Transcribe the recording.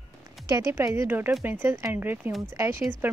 Katie Price's daughter Princess Andre fumes as she is.